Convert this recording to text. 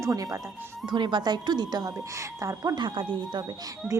ধনে পাতা একটু দিতে হবে। তারপর ঢাকা দিয়ে দিতে হবে। দিয়ে।